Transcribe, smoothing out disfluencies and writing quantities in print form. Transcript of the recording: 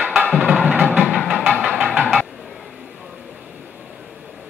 (no speech)